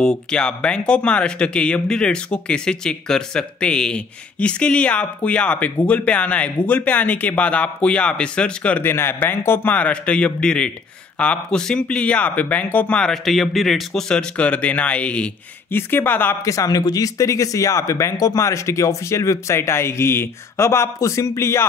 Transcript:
क्या bank of Maharashtra के FD rates को कैसे चेक कर सकते हैं। इसके लिए आपको यहाँ पे गूगल पे आना है। गूगल पे आने के बाद आपको यहाँ पे सर्च कर देना है bank of Maharashtra FD rate. आपको सिंपली यहाँ पे bank of Maharashtra FD rates को सर्च कर देना है। इसके बाद आपके सामने कुछ इस तरीके से यहाँ पे बैंक ऑफ महाराष्ट्र की ऑफिशियल वेबसाइट आएगी। अब आपको सिंपली यहाँ